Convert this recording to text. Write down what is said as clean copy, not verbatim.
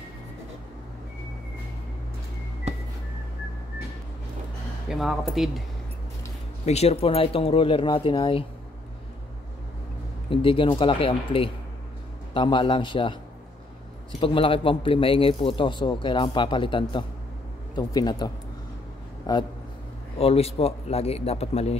Okay mga kapatid, make sure po na itong roller natin ay hindi ganun kalaki ang play. Tama lang siya. Kasi pag malaki po ang play, maingay po to. So kailangan papalitan to, itong pin na to. At always po, lagi dapat malinis.